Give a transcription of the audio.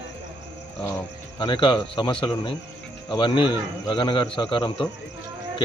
అనేక సమస్యలు ఉన్నాయి. అవన్నీ రగన్న గారి సహకారంతో.